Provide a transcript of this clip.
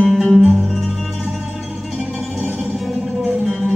(no speech)